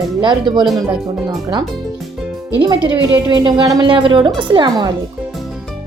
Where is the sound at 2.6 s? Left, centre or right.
Right.